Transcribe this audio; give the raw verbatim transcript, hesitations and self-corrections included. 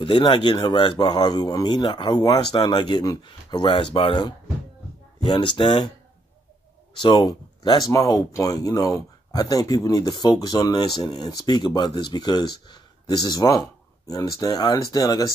But they're not getting harassed by Harvey. I mean, he not, Harvey Weinstein not getting harassed by them. You understand? So that's my whole point. You know, I think people need to focus on this and, and speak about this because this is wrong. You understand? I understand, like I said,